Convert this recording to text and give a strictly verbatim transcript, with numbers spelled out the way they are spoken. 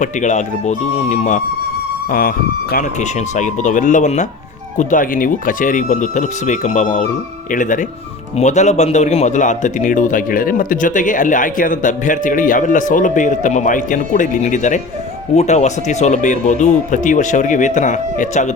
ಪಟ್ಟಿಗಳಾಗಿರ್ಬೋದು, ನಿಮ್ಮ ಕಾನ್ವೊಕೇಶನ್ಸ್ ಆಗಿರ್ಬೋದು, ಅವೆಲ್ಲವನ್ನು ಖುದ್ದಾಗಿ ನೀವು ಕಚೇರಿಗೆ ಬಂದು ತಲುಪಿಸಬೇಕೆಂಬ ಅವರು ಹೇಳಿದ್ದಾರೆ. ಮೊದಲ ಬಂದವರಿಗೆ ಮೊದಲ ಆದ್ಯತೆ ನೀಡುವುದಾಗಿ ಹೇಳಿದ್ದಾರೆ. ಮತ್ತು ಜೊತೆಗೆ ಅಲ್ಲಿ ಆಯ್ಕೆಯಾದಂಥ ಅಭ್ಯರ್ಥಿಗಳಿಗೆ ಯಾವೆಲ್ಲ ಸೌಲಭ್ಯ ಇರುತ್ತೆಂಬ ಮಾಹಿತಿಯನ್ನು ಕೂಡ ಇಲ್ಲಿ ನೀಡಿದ್ದಾರೆ. ಊಟ, ವಸತಿ ಸೌಲಭ್ಯ ಇರ್ಬೋದು, ಪ್ರತಿ ವರ್ಷ ಅವರಿಗೆ ವೇತನ ಹೆಚ್ಚಾಗುತ್ತೆ.